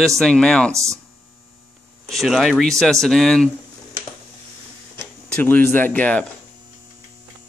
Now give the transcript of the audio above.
This thing mounts. Should I recess it in to lose that gap?